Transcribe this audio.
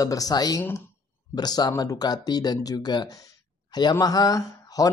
Bersaing bersama Ducati dan juga Yamaha, Honda.